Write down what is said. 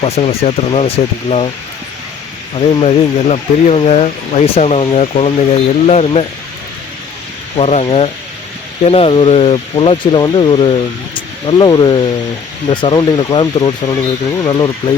பசங்களை சேர்த்துறதுனால சேர்த்துக்கலாம். அதே மாதிரி இங்கே எல்லாம் பெரியவங்க, வயசானவங்க, குழந்தைங்க எல்லாருமே வர்றாங்க. ஏன்னா அது ஒரு பொள்ளாச்சியில் வந்து ஒரு நல்ல ஒரு இந்த சரௌண்டிங்கில், கோயம்புத்தூர் ரோடு சரௌண்டிங்கில் இருக்கிறவங்க நல்ல ஒரு.